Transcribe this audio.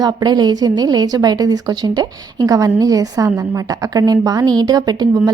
అప్పుడే లేచింది. లేచి బయటకు తీసుకొచ్చింటే ఇంకా అవన్నీ చేస్తాను అనమాట. అక్కడ నేను బాగా నీట్గా పెట్టిన బొమ్మలు.